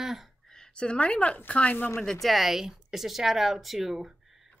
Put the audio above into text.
So the Mighty Kind moment of the day is a shout out to